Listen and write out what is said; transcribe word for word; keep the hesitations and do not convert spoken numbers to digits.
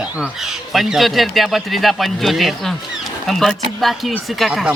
પંચોતેર ત્યાં ભત્રીજા, પંચોતેર. પચીસ બાકી વીસ કાકા.